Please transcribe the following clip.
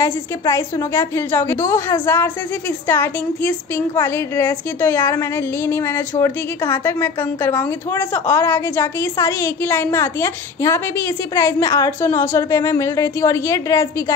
इसके प्राइस सुनोगे आप हिल जाओगे। 2000 से सिर्फ स्टार्टिंग थी इस पिंक वाली ड्रेस की। तो यार मैंने ली नहीं, मैंने छोड़ दी कि कहाँ तक मैं कम करवाऊंगी। थोड़ा सा और आगे जाके ये सारी एक ही लाइन में आती हैं, यहाँ पे भी इसी प्राइस में 800-900 रुपये में मिल रही थी। और ये ड्रेस भी।